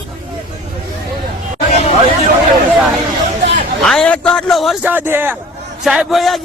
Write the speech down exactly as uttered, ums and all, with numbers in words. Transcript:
આ એક તો આટલો વરસાદ છે સાહેબ.